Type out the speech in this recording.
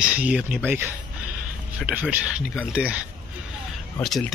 ये अपनी बाइक फटाफट निकालते हैं और चलते।